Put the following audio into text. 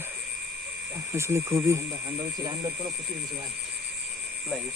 আসলে খুবই।